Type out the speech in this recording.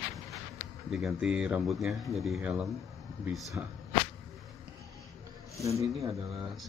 Diganti rambutnya jadi helm bisa. Dan ini adalah.